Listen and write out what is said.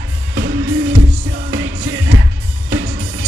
Hallucinating.